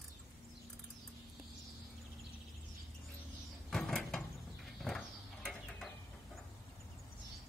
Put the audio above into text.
(no speech)